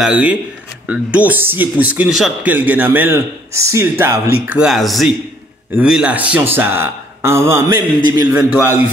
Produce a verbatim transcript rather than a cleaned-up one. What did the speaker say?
Dossier pour screenshot qu'elle gen nan men, s'il ta vle kraze relasyon sa avant même deux mille vingt-trois arrive.